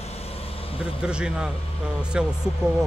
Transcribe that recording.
Držina, selo Sukovo.